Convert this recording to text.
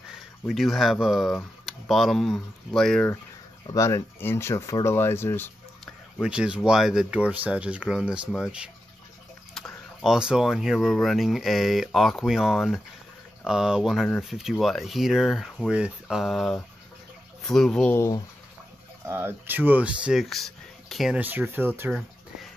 We do have a bottom layer, about an inch of fertilizers, which is why the dwarf sedge has grown this much. Also on here we're running a Aqueon 150 watt heater with Fluval 206 canister filter.